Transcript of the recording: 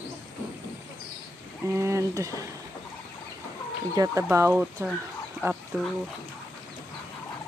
And we got about up to